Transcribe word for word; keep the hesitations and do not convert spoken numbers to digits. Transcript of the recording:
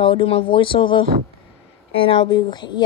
I'll do my voiceover, and I'll be, yeah.